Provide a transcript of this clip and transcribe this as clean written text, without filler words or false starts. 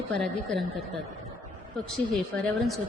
परागीकरण करतात. पक्षी हे पर्यावरण स्वच्छ.